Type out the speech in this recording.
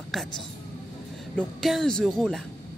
4. Donc 15 € là.